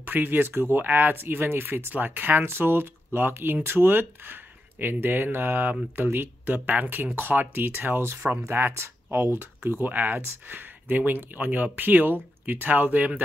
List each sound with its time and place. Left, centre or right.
0.0 s speech: right